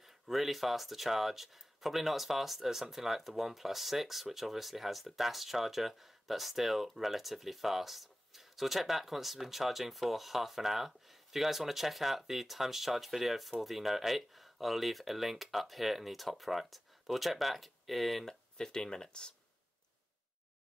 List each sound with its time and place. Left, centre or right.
0.0 s speech: centre
18.6 s speech: left